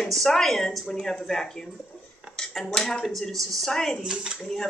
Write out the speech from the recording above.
In science when you have a vacuum, and what happens in a society when you have